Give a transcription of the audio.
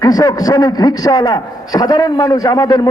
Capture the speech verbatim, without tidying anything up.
কৃষক, শ্রমিক, রিক্সাওয়ালা, সাধারণ মানুষ আমাদের।